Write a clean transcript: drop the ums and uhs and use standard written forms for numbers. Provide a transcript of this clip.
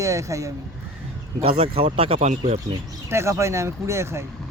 খাই আমি। গাঁজা খাওয়ার টাকা পান কই আপনি? টাকা পাই না, আমি কুড়িয়ে খাই।